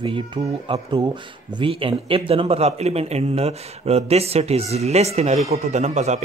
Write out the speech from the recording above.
V2 up to Vn. If the number of element in this set is less than or equal to the numbers of